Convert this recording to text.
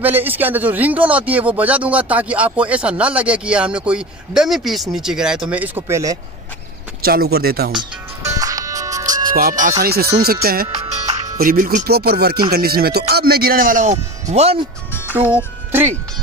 पहले इसके अंदर जो रिंगटोन आती है वो बजा दूंगा ताकि आपको ऐसा ना लगे कि यार हमने कोई डमी पीस नीचे गिराया। तो मैं इसको पहले चालू कर देता हूँ, तो आप आसानी से सुन सकते हैं और ये बिल्कुल proper working condition में। तो अब मैं गिराने वाला हूँ 1 2 3।